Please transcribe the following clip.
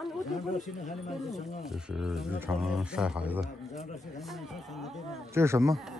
这是日常晒孩子。这是什么？